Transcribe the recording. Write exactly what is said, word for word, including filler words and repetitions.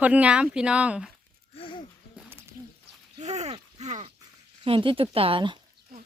คนงามพี่น้อง เห็นที่ตุกตานะ